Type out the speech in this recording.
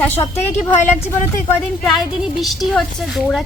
আর সব থেকে কি ভয় লাগছে বলো তো, এই কদিন প্রায় দিনই বৃষ্টি হচ্ছে, দৌড়া।